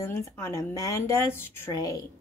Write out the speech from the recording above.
On Amanda's Tray.